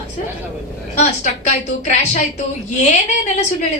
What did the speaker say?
ಹಾ, ಸ್ಟಕ್ ಆಯ್ತು, ಕ್ರ್ಯಾಶ್ ಆಯ್ತು, ಏನೇನೆಲ್ಲ ಸುಳ್ಳು ಹೇಳಿದ್ರು.